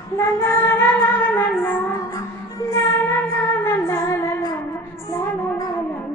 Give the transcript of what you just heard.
La la la la la la la la la la la la la la.